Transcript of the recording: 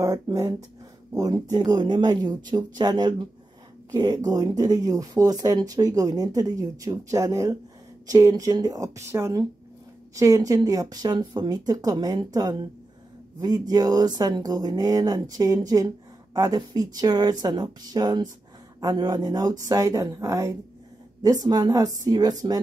Department, going to my YouTube channel, going to the UFO Century, going into the YouTube channel, changing the option for me to comment on videos and going in and changing other features and options and running outside and hide. This man has serious mental.